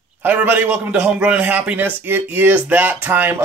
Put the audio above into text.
Hi, everybody. Welcome to Homegrown and Happiness. It is that time